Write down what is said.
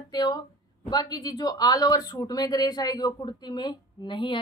सकते हो। बाकी जी जो all over suit में ग्रेस आएगी वो कुर्ती में नहीं।